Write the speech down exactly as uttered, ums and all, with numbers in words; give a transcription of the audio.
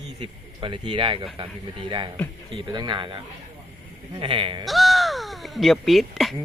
ยี่สิบกว่านาทีได้เกือบสามสิบนาทีได้ครับขี่ไปตั้งนานแล้ว แหม เกียร์ปิด